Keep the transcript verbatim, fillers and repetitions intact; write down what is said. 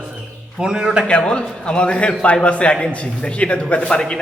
পনেরোটা কেবল, আমাদের পাইপ আছে এক ইঞ্চি। দেখি এটা ঢুকাতে পারে কিনা।